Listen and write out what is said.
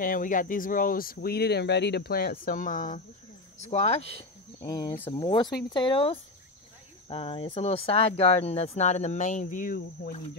And we got these rows weeded and ready to plant some squash and some more sweet potatoes. It's a little side garden that's not in the main view when you